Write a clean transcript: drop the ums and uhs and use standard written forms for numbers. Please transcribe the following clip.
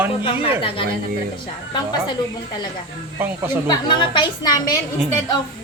One year. Pangmatagalan na talaga siya. Pangpasalubong talaga. Pangpasalubong. Yung mga pies namin, instead of